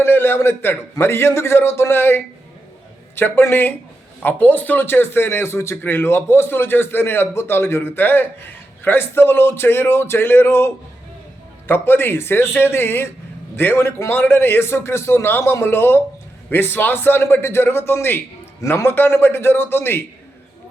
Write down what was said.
లేవనెత్తాడు. మరి ఎందుకు జరుగుతున్నాయి చెప్పండి? అపోస్తులు చేస్తేనే సూచక్రియలు, అపోస్తులు చేస్తేనే అద్భుతాలు జరుగుతాయి. క్రైస్తవులు చేయరు, చేయలేరు, తప్పది. చేసేది దేవుని కుమారుడైన యేసుక్రీస్తు నామములో విశ్వాసాన్ని బట్టి జరుగుతుంది, నమ్మకాన్ని బట్టి జరుగుతుంది.